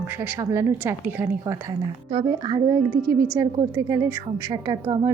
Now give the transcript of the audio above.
সংসার সামলানোর চারটিখানি কথা না। তবে আরও একদিকে বিচার করতে গেলে সংসারটা তো আমার।